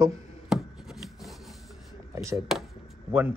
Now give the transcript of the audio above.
Like I said, one.